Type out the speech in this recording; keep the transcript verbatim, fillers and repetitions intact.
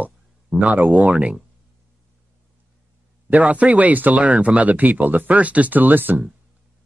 not a warning. There are three ways to learn from other people. The first is to listen.